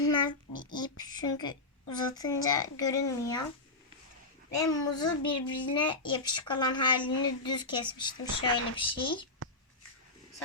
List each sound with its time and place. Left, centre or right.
0.0 s child singing: centre
0.8 s a child's voice: centre
4.5 s a child's voice: centre